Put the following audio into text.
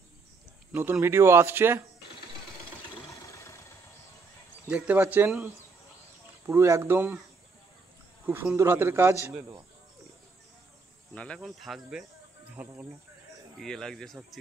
নতুন ভিডিও আসছে, দেখতে পাচ্ছেন পুরো একদম খুব সুন্দর হাতের কাজ। তুলে দেওয়া, নাহলে এখন থাকবে, যতক্ষণ না ইয়ে লাগছে সব।